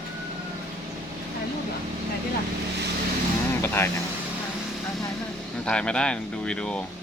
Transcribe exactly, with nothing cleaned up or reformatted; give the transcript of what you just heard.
ถ่ายรูปเหรอถ่ายที่หลัง อืมประถ่ายยัง เอาถ่ายมา มันถ่ายไม่ได้มันดูวิดีโอ